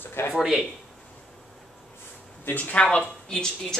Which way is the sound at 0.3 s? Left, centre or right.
Centre.